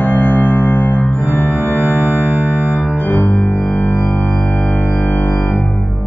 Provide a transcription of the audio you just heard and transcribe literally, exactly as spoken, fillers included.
(no speech)